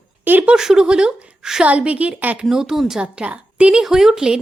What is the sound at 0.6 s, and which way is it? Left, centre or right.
Speech, centre.